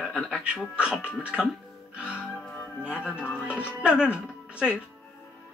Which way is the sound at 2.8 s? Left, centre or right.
Right.